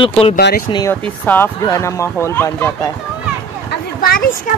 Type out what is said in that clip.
बिल्कुल बारिश नहीं होती, साफ जो है ना माहौल बन जाता है। अभी बारिश का।